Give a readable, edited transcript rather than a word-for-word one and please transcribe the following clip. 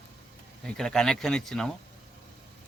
ఇక్కడ కనెక్షన్ ఇచ్చినాము.